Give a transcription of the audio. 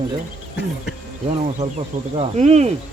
ಏನೋ ಒಂದ್ ಸ್ವಲ್ಪ ಸುಟ್ಕ.